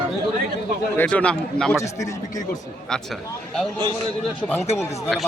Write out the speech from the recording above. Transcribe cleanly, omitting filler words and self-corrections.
একটু নাম্বার। 25-30 বিক্রি করছি। আচ্ছা। এখন বর্তমানে এগুলো 100 ভাঙতে বলতেছি তাহলে।